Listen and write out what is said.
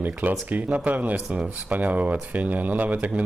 Klocki. Na pewno jest to wspaniałe ułatwienie. No nawet jak my